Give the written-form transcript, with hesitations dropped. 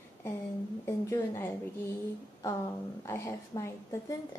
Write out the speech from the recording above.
And in June, I have my 13th.